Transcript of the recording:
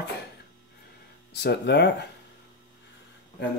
Set that. And